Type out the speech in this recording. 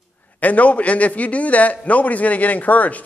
And if you do that, nobody's going to get encouraged.